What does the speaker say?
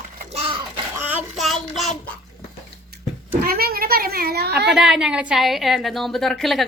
അപ്പൊ ദാ ഞങ്ങളെ ചായ എന്താ നോമ്പ് തുറക്കലൊക്കെ.